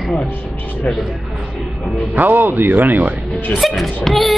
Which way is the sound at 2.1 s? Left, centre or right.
Right.